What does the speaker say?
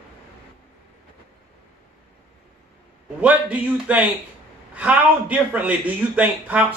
What do you think, how differently do you think Pop